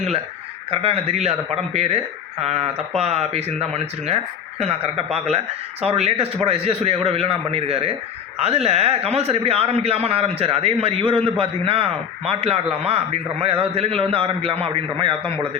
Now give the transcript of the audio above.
தெலுங்கில் கரெக்டாக எனக்கு தெரியல அந்த படம் பேர், தப்பாக பேசியிருந்தால் மன்னிச்சிருங்க, நான் கரெக்டாக பார்க்கல. ஸோ அவரோட லேட்டஸ்ட் படம் எஸ்ஜே சூர்யா கூட வில்லனா பண்ணியிருக்காரு. அதில் கமல் சார் எப்படி ஆரம்பிக்கலாமான்னு ஆரம்பிச்சார். அதே மாதிரி இவர் வந்து பார்த்தீங்கன்னா மாட்டில் ஆடலாமா அப்படின்ற மாதிரி, அதாவது தெலுங்கில் வந்து ஆரம்பிக்கலாமா அப்படின்ற மாதிரி அர்த்தம் போல.